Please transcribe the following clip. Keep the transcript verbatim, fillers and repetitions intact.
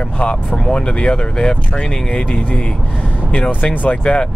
hop from one to the other. They have training A D D, you know, things like that.